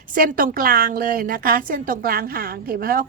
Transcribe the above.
เส้นตรงกลางเลยนะคะ เส้นตรงกลางหางเห็นไหมคะ?